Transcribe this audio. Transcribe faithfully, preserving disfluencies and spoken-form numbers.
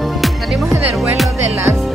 Salimos en el vuelo de las